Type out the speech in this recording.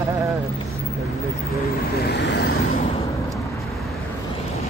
That looks very good.